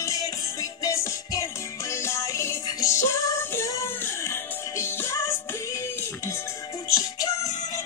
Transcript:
Little sweetness in my life. Sugar, yes, please. Won't you come?